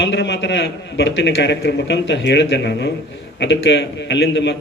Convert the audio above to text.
ಅಂದ್ರೆ ಮಾತ್ರ ಬರ್ತೀನಿ ಕಾರ್ಯಕ್ರಮಕ್ಕಂತ ಹೇಳಿದ್ದೆ ನಾನು. ಅದಕ್ಕೆ ಅಲ್ಲಿಂದ ಮತ್ತೆ.